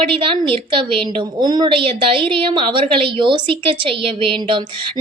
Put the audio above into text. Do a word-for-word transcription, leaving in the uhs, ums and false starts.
அப்படிதான் நிற்க வேண்டும். உன்னுடைய தைரியம் அவர்களை யோசிக்கச் செய்ய வேண்டும்.